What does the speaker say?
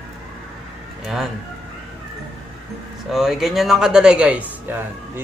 Yan. So, ganyan lang kadali guys. Yan.